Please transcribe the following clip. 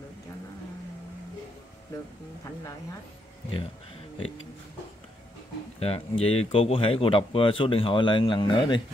Được cho nó được thuận lợi hết. Dạ. Dạ, vậy cô có thể cô đọc số điện thoại lại một lần nữa đi.